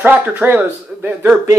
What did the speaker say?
Tractor trailers, they're big.